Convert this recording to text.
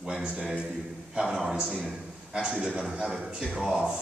Wednesday, if you haven't already seen it. Actually, they're going to have it kick off.